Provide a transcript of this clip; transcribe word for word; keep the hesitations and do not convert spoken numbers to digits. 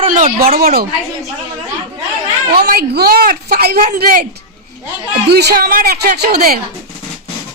Note বড় বড়। Oh my God, five hundred! দুইশো আমার, একশো একশো ওদের।